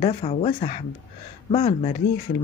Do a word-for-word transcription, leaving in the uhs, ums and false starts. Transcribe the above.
دفع وسحب مع المريخ.